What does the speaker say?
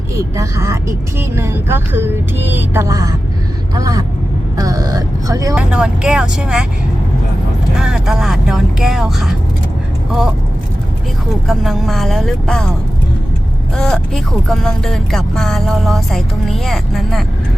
อีกนะคะ อีกที่หนึ่งก็คือที่ตลาด เขาเรียกว่าดอนแก้วใช่ไหม ตลาดดอนแก้วค่ะ โอ้ พี่ขูกำลังมาแล้วหรือเปล่า เออ พี่ขูกำลังเดินกลับมาเรารอใส่ตรงนี้อ่ะนั่นน่ะ